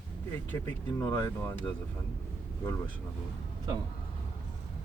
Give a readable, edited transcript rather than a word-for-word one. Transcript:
Direkt Kepekli'nin oraya dolanacağız efendim. Gölbaşı'na doğru. Tamam.